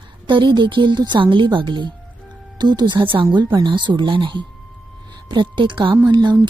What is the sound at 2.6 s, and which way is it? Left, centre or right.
A woman's voice, right.